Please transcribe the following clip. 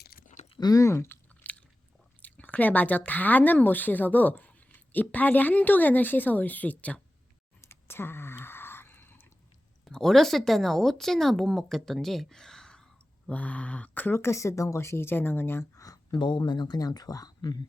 그래, 맞아. 다는 못 씻어도 이파리 한두 개는 씻어올 수 있죠. 자, 어렸을 때는 어찌나 못 먹겠던지, 와, 그렇게 쓰던 것이 이제는 그냥 먹으면은 그냥 좋아.